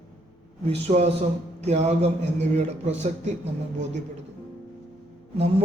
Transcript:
വിശ്വാസം, ത്യാഗം എന്നിവയുടെ പ്രസക്തി നമ്മെ ബോധ്യപ്പെടുത്തുന്നു.